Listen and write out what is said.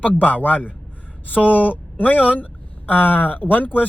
Pagbawal. So, ngayon, one question.